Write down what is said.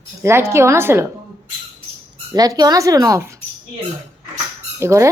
Light কি on আছিল? Light কি অন আছিল না অফ? এ ঘরে?